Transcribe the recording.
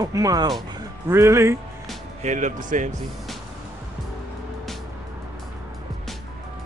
Mile. Really? Headed up to Samsey.